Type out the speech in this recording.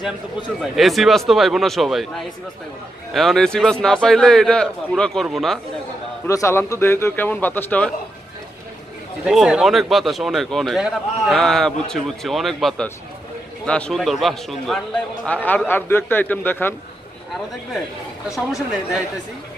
Jam তো প্রচুর ভাই। এসি বাস তো পাইবো না সবাই। না, এসি বাস পাইবো না। এখন এসি বাস না পাইলে এটা পুরো করবো না, পুরো চালান তো দেখি তো কেমন বাতাসটা হয়। ও অনেক বাতাস, অনেক অনেক। হ্যাঁ হ্যাঁ বুঝছি বুঝছি, অনেক বাতাস। না সুন্দর, বাহ সুন্দর। আর আর দু একটা আইটেম দেখান। আরো দেখবেন, সমস্যা নেই, দেখাইতেছি।